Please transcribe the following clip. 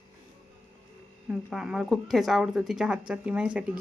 मला खूप ठेचा आवडतो तिच्या हातचा, ती माझ्यासाठी.